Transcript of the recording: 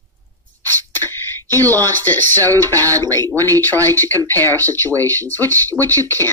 He lost it so badly when he tried to compare situations, which you can't.